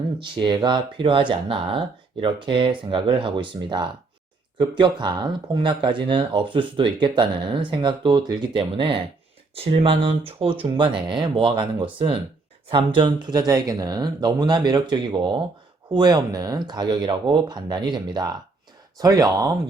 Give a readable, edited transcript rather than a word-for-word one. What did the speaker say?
지혜가 필요하지 않나 이렇게 생각을 하고 있습니다. 급격한 폭락까지는 없을 수도 있겠다는 생각도 들기 때문에 7만원 초중반에 모아가는 것은 삼전 투자자에게는 너무나 매력적이고 후회 없는 가격이라고 판단이 됩니다. 설령